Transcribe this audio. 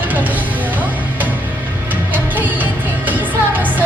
봐주시고요. MKENT 이사로서.